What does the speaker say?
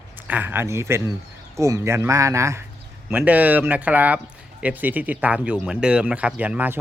อ่ะอันนี้เป็นกลุ่มยันมานะ เหมือนเดิมนะครับ FC ที่ติดตามอยู่เหมือนเดิมนะครับยันมา